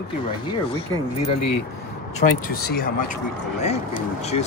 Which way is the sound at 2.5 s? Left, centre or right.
Left.